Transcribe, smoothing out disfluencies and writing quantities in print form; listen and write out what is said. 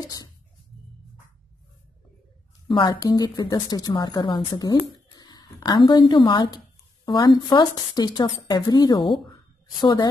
Marking it with the stitch marker once again. I am going to mark one first stitch of every row so that